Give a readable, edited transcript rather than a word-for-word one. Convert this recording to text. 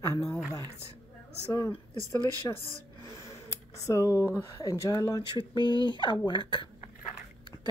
And all that. So it's delicious. So enjoy lunch with me at work.